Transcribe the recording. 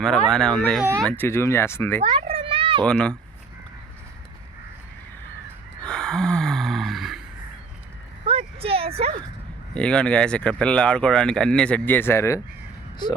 Camera బాగానే ఉంది, మంచిగా జూమ్ చేస్తుంది ఫోను. ఇదిగోండి గాయస్, ఇక్కడ పిల్లలు ఆడుకోవడానికి అన్నీ సెట్ చేశారు. సో.